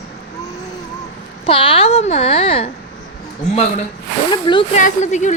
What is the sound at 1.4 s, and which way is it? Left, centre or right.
Speech, left.